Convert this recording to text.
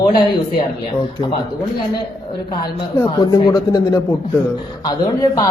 Use ചെയ്യാറില്ല. അപ്പൊ അതുകൊണ്ട് ഞാൻ ഒരു കാൽമ പൊന്നും കുടത്തിന് എന്തിനാ പൊട്ട്? അതുകൊണ്ട്.